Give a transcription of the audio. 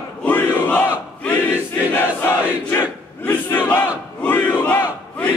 Uyuma, Filistin'e sahip çık. Müslüman uyuma.